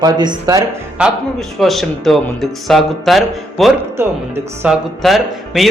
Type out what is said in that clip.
సంపాదిస్తారు. ఆత్మవిశ్వాసంతో ముందుకు సాగుతారు. ఓర్పుతో ముందుకు సాగుతారు. మీ